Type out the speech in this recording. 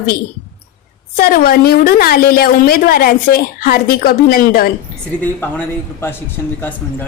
सर्व निवडून आलेल्या उमेदवारांचे हार्दिक अभिनंदन. श्रीदेवी पावणादेवी कृपा शिक्षण विकास मंडळ.